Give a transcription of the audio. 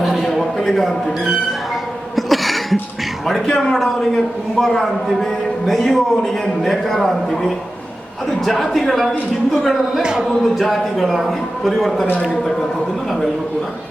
ಅವನಿಗೆ ಒಕ್ಕಲಿಗ ಅಂತೀವಿ, ಮಡಿಕೆ ಮಾಡೋವನಿಗೆ ಕುಂಬಾರ ಅಂತೀವಿ, ನೇಯುವವನಿಗೆ ನೇಕಾರ ಅಂತೀವಿ. ಅದು ಜಾತಿಗಳಾಗಿ ಹಿಂದೂಗಳಲ್ಲೇ ಅದೊಂದು ಜಾತಿಗಳಾಗಿ ಪರಿವರ್ತನೆ ಆಗಿರ್ತಕ್ಕಂಥದ್ದನ್ನು ನಾವೆಲ್ಲರೂ ಕೂಡ.